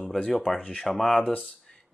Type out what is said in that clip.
No Brasil, a parte de chamadas.